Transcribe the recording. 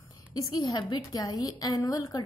इसकी हैबिट क्या है? ये एनुअल।